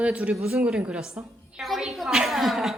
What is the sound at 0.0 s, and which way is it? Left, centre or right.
A woman's voice, centre.